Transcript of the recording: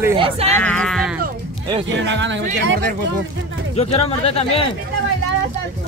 Tiene la gana que me quiere morder, pues. Yo quiero morder también.